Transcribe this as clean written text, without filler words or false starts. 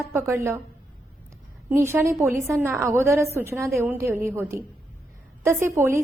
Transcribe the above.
पकडलं. निशाने पोलिसांना अगोदरच सूचना देऊन ठेवली होती. तसे पोलीस.